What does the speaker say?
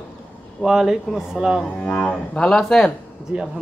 ওয়ালাইকুম আসসালাম। ভালো আছেন? জি।